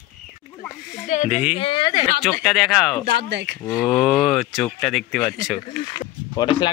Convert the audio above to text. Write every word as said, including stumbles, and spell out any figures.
দেখি চোখটা দেখাও। দাঁত দেখ। ও চোখটা দেখতে পাচ্ছ। পটাশ।